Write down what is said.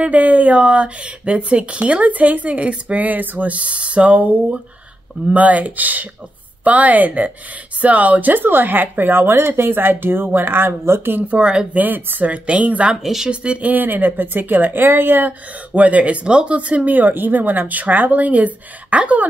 Saturday, y'all, the tequila tasting experience was so much fun. So just a little hack for y'all. One of the things I do when I'm looking for events or things I'm interested in in a particular area, whether it's local to me or even when I'm traveling, is I go on